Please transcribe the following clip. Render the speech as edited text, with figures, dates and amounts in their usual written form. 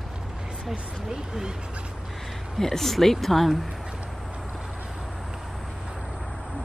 So sleepy. Yeah, it's sleep time.